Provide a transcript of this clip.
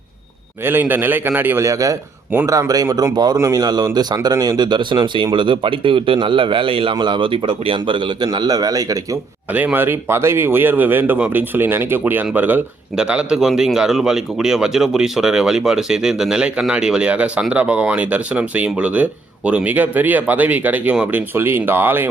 மேலும் இந்த நிலை கண்ணாடி வழியாக மூன்றாம் பிறை மற்றும் பௌர்ணமி நாளில் வந்து சந்திரனை வந்து தரிசனம் செய்யும் பொழுது படித்துவிட்டு நல்ல வேலை இல்லாமல் அவதிப்படக்கூடிய அன்பர்களுக்கு நல்ல வேலை கிடைக்கும். அதே மாதிரி பதவி உயர்வு வேண்டும் அப்படின்னு சொல்லி நினைக்கக்கூடிய அன்பர்கள் இந்த தலத்துக்கு வந்து இங்கே அருள் பாலிக்கக்கூடிய வஜ்ரபுரீஸ்வரரை வழிபாடு செய்து இந்த நிலை கண்ணாடி வழியாக சந்திர பகவானை தரிசனம் செய்யும் பொழுது ஒரு மிகப்பெரிய பதவி கிடைக்கும் அப்படின்னு சொல்லி இந்த ஆலயம்.